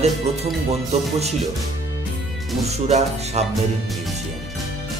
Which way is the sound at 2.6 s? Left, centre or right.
Centre.